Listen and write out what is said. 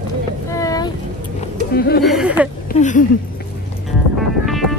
Hi.